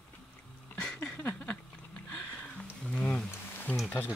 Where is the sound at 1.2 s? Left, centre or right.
Left.